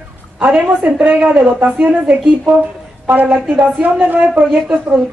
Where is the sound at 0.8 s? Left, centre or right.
Right.